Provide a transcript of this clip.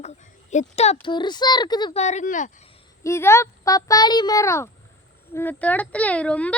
எத்தா பெருசாக இருக்குது பாருங்க. இதான் பப்பாளி மரம். எங்கள் தோட்டத்தில் ரொம்ப.